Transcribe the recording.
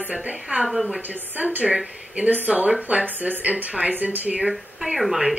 That they have one which is centered in the solar plexus and ties into your higher mind.